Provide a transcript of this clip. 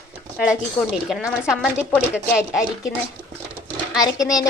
ഇളക്കിക്കൊണ്ടിരിക്കണം. നമ്മൾ ചമ്മന്തിപ്പൊടിക്കൊക്കെ അരയ്ക്കുന്നതിന്റെ.